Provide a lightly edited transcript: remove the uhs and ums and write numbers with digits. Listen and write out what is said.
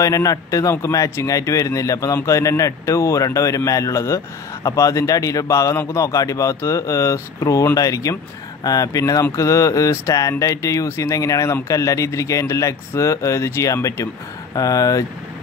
അതിന്റെ നട്ട് നമുക്ക് മാച്ചിങ് ആയിട്ട് വരുന്നില്ല. അപ്പോൾ നമുക്ക് അതിന്റെ നട്ട് ഊരേണ്ട വരും മേലുള്ളത്. അപ്പോൾ അതിന്റെ അടിയിൽ ഭാഗം നമുക്ക് നോക്കാം. അടിഭാഗത്ത് സ്ക്രൂ ഉണ്ടായിരിക്കും. പിന്നെ നമുക്കിത് സ്റ്റാൻഡായിട്ട് യൂസ് ചെയ്യുന്നത് എങ്ങനെയാണെങ്കിൽ നമുക്ക് എല്ലാ രീതിയിലേക്ക് അതിന്റെ ലെഗ്സ് ഇത് ചെയ്യാൻ പറ്റും.